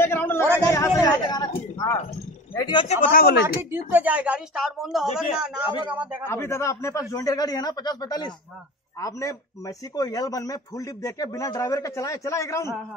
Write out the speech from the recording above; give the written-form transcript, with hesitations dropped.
एक राउंड लगाएगा, यहाँ से यहाँ तक आना चाहिए। এটি হচ্ছে কথা বলে। মাটির ডিপতে যায়, গাড়ি স্টার্ট বন্ধ হবে না না হবে আমার দেখা। अभी दादा, अपने पास जॉइंटर गाड़ी है ना 50-45, आपने मेसी को L1 में फुल डिप देके बिना ड्राइवर के चलाया, चला एक राउंड।